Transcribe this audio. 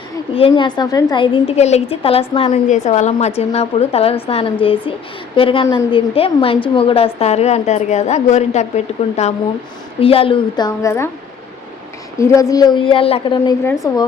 ఏం చేస్తాం ఫ్రెండ్స్, 5ంటికి లెగిచి తలస్నానం చేసేవాళ్ళం మా చిన్నప్పుడు. తలస్నానం చేసి పెరుగన్నం తింటే మంచి మొగుడు వస్తారు అంటారు కదా. గోరింటాకు పెట్టుకుంటాము, ఉయ్యాలు ఊగుతాము కదా. ఈ రోజుల్లో ఉయ్యాలు ఎక్కడ ఉన్నాయి ఫ్రెండ్స్?